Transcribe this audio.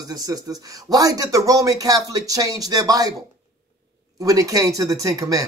And sisters, why did the Roman Catholic change their Bible when it came to the Ten Commandments?